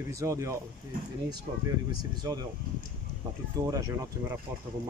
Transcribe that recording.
Episodio, finisco, prima di questo episodio, ma tuttora c'è un ottimo rapporto con